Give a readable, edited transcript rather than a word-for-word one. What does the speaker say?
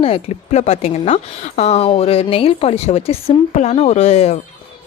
கிளிப்பில் பார்த்தீங்கன்னா ஒரு நெயில் பாலிஷை வச்சு சிம்பிளான ஒரு